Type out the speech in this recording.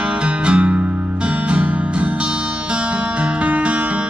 (no speech)